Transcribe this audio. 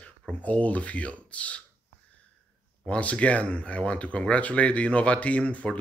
from all the fields. Once again, I want to congratulate the Innova team for